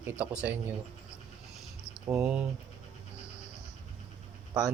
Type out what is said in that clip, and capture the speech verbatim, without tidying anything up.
Kita ko sa inyo kung paano.